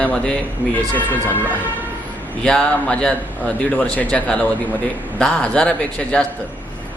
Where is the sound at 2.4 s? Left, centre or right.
Centre.